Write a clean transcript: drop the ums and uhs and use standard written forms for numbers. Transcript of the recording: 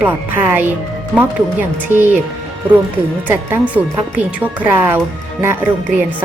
ลอดภัย มอบถุงยางชีพ รวมถึงจัดตั้งศูนย์พักพิงชั่วคราว ณ โรงเรียน